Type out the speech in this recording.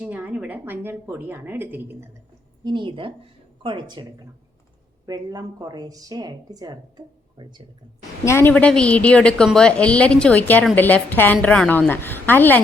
ഞാനിവിടെ മഞ്ഞൾപ്പൊടിയാണ് എടുത്തിരിക്കുന്നത്. ഇനി ഇത് കുഴച്ചെടുക്കണം. വെള്ളം കുറേശ്ശെയായിട്ട് ചേർത്ത് കുഴച്ചെടുക്കണം. ഞാനിവിടെ വീഡിയോ എടുക്കുമ്പോൾ എല്ലാവരും ചോദിക്കാറുണ്ട് ലെഫ്റ്റ് ഹാൻഡർ ആണോ എന്ന്. അല്ല.